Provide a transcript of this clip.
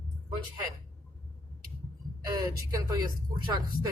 bądź hen. Chicken to jest kurczak.